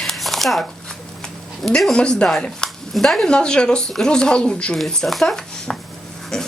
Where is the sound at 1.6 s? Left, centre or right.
Centre.